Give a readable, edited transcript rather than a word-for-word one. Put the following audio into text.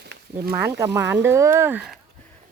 ได้หมานกับหมานเด้อ